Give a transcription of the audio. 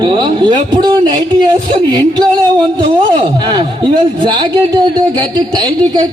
ఎప్పుడు నైట్ వేసుకుని ఇంట్లోనే ఉంటావు, ఇవాళ జాకెట్ అంటే గట్టి టైట్.